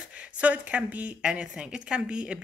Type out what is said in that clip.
So it can be anything. It can be a